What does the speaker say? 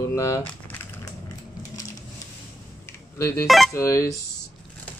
Tuna, Lady's Choice.